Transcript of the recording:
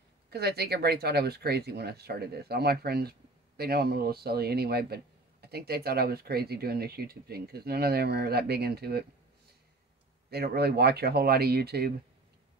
Because I think everybody thought I was crazy when I started this. All my friends, they know I'm a little silly anyway, but I think they thought I was crazy doing this YouTube thing because none of them are that big into it. They don't really watch a whole lot of YouTube.